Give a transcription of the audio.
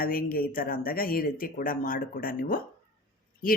ನಾವು ಹೆಂಗೆ ಈ ಥರ ಅಂದಾಗ ಈ ರೀತಿ ಕೂಡ ಮಾಡು ಕೂಡ ನೀವು. ಈ.